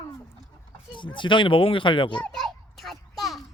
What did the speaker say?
지성이는 뭐 공격하려고? 졌대.